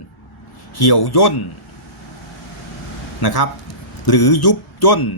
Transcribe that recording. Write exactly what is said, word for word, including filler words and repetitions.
เหี่ยวย่น นะครับ หรือยุบย่น